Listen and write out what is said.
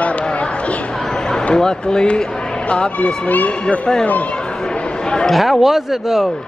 Luckily, obviously, you're found. How was it though?